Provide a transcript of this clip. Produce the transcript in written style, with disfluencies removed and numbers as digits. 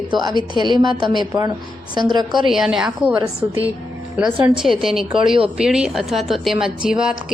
તો આવી થેલીમાં તમે પણ સંગ્રહ કરી અને આખું વર્ષ સુધી લસણ છે તેની કળીઓ પીળી અથવા તો તેમાં જીવાત.